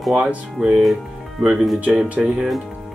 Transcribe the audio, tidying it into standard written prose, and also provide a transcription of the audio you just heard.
Clockwise, we're moving the GMT hand.